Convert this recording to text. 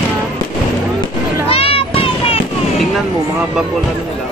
Tingnan mo, mga bubble ano nila.